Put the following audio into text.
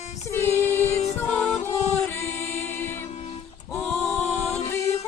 Світ сотворив.